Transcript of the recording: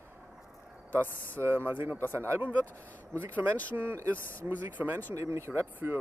Das, mal sehen, ob das ein Album wird. Musik für Menschen ist Musik für Menschen, eben nicht Rap für